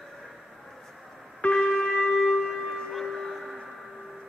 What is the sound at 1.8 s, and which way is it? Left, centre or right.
Shofar, centre.